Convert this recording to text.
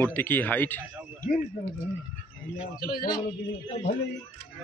मूर्ति की हाइट।